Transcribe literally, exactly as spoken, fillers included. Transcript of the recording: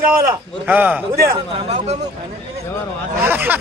गावाला. हा. उद्या.